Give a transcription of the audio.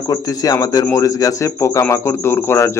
করতেছি আমাদের মরিচ গাছে পোকামাকড় দূর করার জন্য।